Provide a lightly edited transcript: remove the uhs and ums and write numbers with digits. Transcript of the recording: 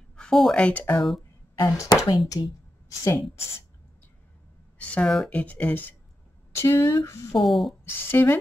480 and 20 cents. So it is 247.